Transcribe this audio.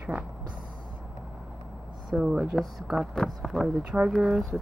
Traps. So I just got this for the chargers.